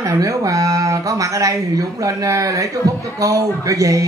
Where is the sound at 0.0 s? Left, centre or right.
Right.